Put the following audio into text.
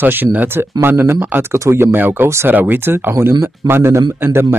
ተነሳሽነት ማንንም አጥቅቶ የማያውቀው ሰራዊት አሁንም ማንንም እንደማ